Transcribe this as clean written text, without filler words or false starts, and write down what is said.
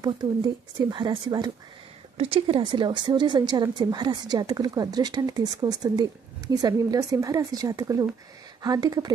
పోతుంది సింహరాశి వారు. వృశ్చిక రాశిలో సూర్య సంచారం సింహరాశి జాతకులకు అదృష్టాన్ని తీసుకువస్తుంది. ఈ సమయంలో సింహరాశి జాతకులు ఆర్థిక